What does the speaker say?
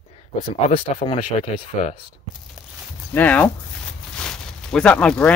Got some other stuff I want to showcase first. Now, was at my